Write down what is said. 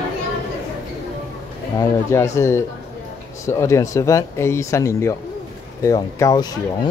还有架是12点10分 A1306，飞往高雄。